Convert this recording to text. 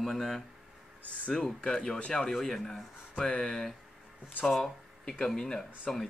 我们呢，15个有效留言呢，会抽一个名额送你。